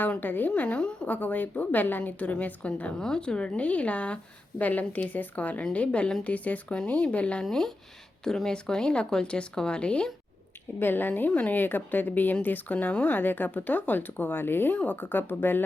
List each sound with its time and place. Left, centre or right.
0.1 s a woman's voice: left
1.1 s a woman's voice: left
7.4 s speech: centre
10.8 s a woman's voice: left